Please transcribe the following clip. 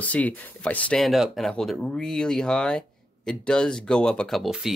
See, if I stand up and I hold it really high, it does go up a couple feet.